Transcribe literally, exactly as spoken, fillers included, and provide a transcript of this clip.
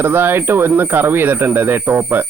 ചെറുതായിട്ട് ഒന്ന് കർവ് ചെയ്തിട്ടുണ്ട് ഇതേ ടോപ്പ്.